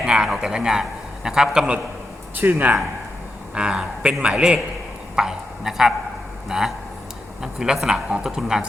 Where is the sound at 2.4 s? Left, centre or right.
Right.